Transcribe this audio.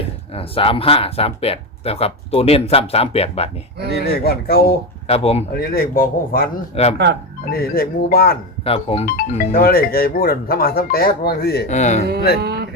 35 38นะครับตัวเน้นซ้ำ38 บาทนี่ อันนี้เลขบ้านเก่า ครับผม อันนี้เลขบอกความฝัน ครับ ครับ อันนี้เลขหมู่บ้าน ครับผม แต่ว่าเลขไก่พูดทำมาทำแปดว่าสิ เออ เลข